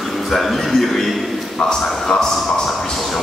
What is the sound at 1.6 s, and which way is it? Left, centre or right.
Speech, centre.